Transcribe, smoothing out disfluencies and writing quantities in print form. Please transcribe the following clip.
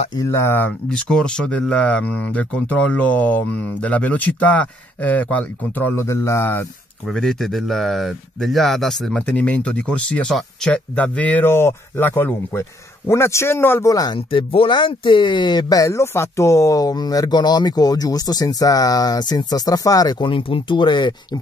Il discorso del controllo della velocità, qua il controllo della, come vedete, degli ADAS, del mantenimento di corsia, c'è davvero la qualunque. Un accenno al volante, volante bello, fatto ergonomico, giusto, senza strafare, con impunture.